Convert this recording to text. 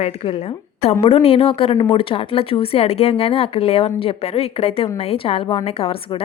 బయటకు వెళ్ళాం. తమ్ముడు నేను ఒక 2-3 చోట్ల చూసి అడిగాం కానీ అక్కడ లేవని చెప్పారు. ఇక్కడైతే ఉన్నాయి, చాలా బాగున్నాయి కవర్స్ కూడా.